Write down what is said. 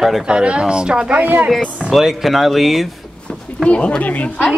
Credit card at home. Strawberry, blueberry. Blake, can I leave? What do you mean?